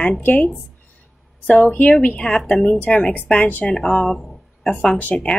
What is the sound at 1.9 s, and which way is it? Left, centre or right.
Speech, left.